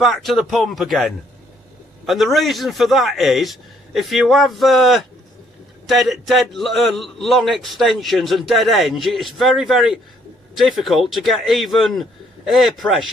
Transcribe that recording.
Back to the pump again. And the reason for that is, if you have dead long extensions and dead ends, it's very, very difficult to get even air pressure.